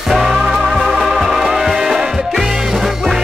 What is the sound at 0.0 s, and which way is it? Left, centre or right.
Music, centre.